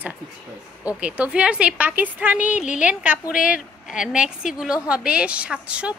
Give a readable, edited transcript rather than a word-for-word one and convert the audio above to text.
ওকে, তো ভিউয়ার্স, এই পাকিস্তানি লিলেন কাপড়ের ম্যাক্সিগুলো হবে 700।